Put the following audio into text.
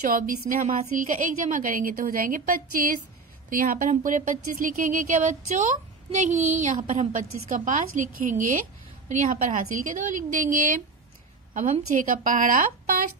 24 में हम हासिल का 1 जमा करेंगे तो हो जाएंगे 25। तो यहाँ पर हम पूरे 25 लिखेंगे क्या बच्चों? नहीं, यहाँ पर हम 25 का 5 लिखेंगे और यहाँ पर हासिल के 2 लिख देंगे। अब हम 6 का पहाड़ा 5।